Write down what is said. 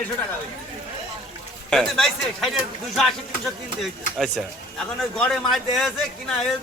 280 300 কিনতে হইছে। আচ্ছা, এখন ওই ঘরে মাছ দিয়েছে কিনা।